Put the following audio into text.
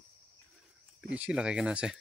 Bishi lagai kena ase.